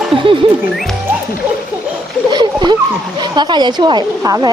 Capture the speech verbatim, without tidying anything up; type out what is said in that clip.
แล้วใครจะช่วยถามเลย